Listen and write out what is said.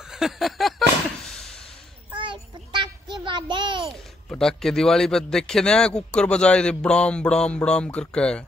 ओए, पटाखे बाजे। पटाखे दिवाली पे देखे ने, कुकर बजाए थे, बड़ाम, बड़ाम, बड़ाम करके।